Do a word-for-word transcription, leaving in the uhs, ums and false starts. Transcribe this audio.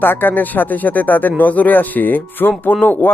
তাকানোর সাথে সাথে তাদের নজরে আসে সম্পূর্ণ।